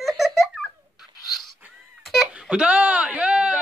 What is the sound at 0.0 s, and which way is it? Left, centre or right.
Babbling, centre.